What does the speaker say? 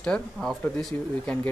After this you can get.